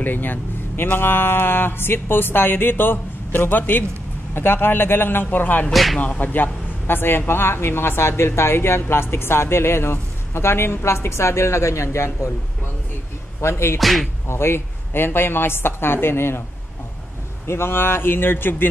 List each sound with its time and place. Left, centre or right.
0.0 s a man's voice: left
5.7 s speech: centre
5.9 s a man's voice: left
13.4 s speech: left
13.7 s speech: centre
14.2 s a man's voice: left
17.5 s a man's voice: left